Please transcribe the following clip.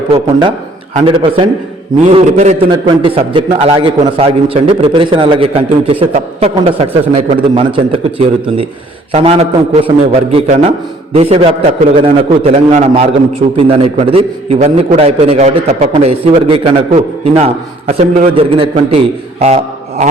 పోకుండా 100% మీరు ప్రిపేర్ అవుతున్నటువంటి సబ్జెక్ట్ను అలాగే కొనసాగించండి. ప్రిపరేషన్ అలాగే కంటిన్యూ చేస్తే తప్పకుండా సక్సెస్ అనేటువంటిది మన చెంతకు చేరుతుంది. సమానత్వం కోసమే వర్గీకరణ, దేశవ్యాప్త కులగణనకు తెలంగాణ మార్గం చూపింది అనేటువంటిది ఇవన్నీ కూడా అయిపోయినాయి కాబట్టి తప్పకుండా ఎస్సీ వర్గీకరణకు నిన్న అసెంబ్లీలో జరిగినటువంటి